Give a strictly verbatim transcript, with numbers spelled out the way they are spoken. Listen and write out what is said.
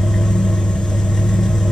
(no speech)